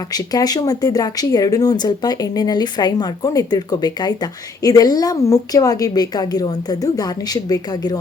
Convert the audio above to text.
Cash ಮತ್ತು ದ್ರಾಕ್ಷಿ ಎರಡೂ ಒಂದು ಸ್ವಲ್ಪ ಎಣ್ಣೆಯಲ್ಲಿ ಫ್ರೈ ಮಾಡ್ಕೊಂಡು ಎತ್ತಿಟ್ಕೋಬೇಕಾಯ್ತಾ. ಇದೆಲ್ಲ ಮುಖ್ಯವಾಗಿ ಬೇಕಾಗಿರುವಂಥದ್ದು, ಗಾರ್ನಿಷಿಗೆ ಬೇಕಾಗಿರೋ.